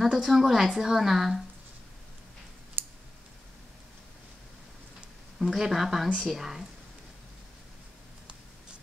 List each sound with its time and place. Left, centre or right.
0.0 s a woman's voice: centre
2.8 s clicking: right
5.5 s a woman's voice: centre